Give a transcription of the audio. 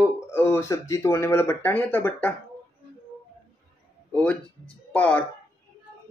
वो सब्जी तोड़ने वाला बट्टा नहीं होता, बट्टा, वो भार।